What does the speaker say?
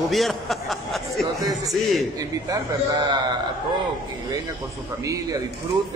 Hubiera. Entonces, sí. Invitar, ¿verdad?, a todos que vengan con su familia, disfruten.